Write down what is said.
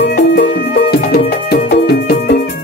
(no speech)